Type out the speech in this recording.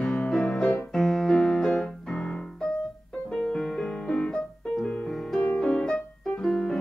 (no speech)